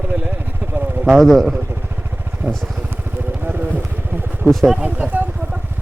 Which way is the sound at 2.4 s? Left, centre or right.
Centre.